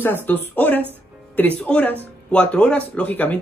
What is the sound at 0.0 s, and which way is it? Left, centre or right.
Speech, left.